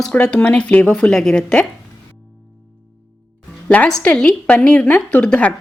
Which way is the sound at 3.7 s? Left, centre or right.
Left.